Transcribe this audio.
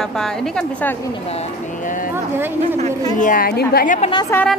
Apa? Ini kan bisa gini, Mbak. Oh, ini sendiri. Iya, ini mbaknya penasaran.